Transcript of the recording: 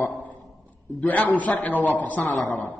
Ducaa uun sharciga waafaqsanaa la rabaa.